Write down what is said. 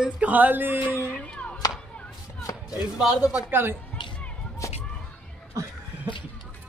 खाली इस बार तो पक्का नहीं।